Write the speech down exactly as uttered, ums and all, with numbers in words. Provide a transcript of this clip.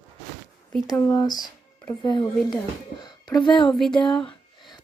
Vítam vás prvého videa. Prvého videa.